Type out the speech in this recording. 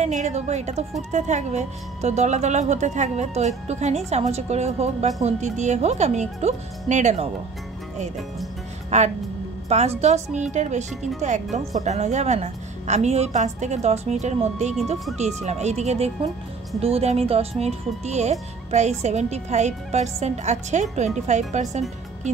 নেড়ে দেবো, এটা তো ফুটতে থাকবে, তো দলা দলা হতে থাকবে, তো একটুখানি চামচে করে হোক বা খুন্তি দিয়ে হোক আমি একটু নেড়ে নেবো। এই দেখুন, আর 5-10 মিনিটের বেশি কিন্তু একদম ফোটানো যাবে না। আমি ওই 5 থেকে 10 মিনিটের মধ্যেই কিন্তু ফুটিয়েছিলাম। এইদিকে দেখুন দুধ আমি 10 মিনিট ফুটিয়ে প্রায় 75% আছে, 25%।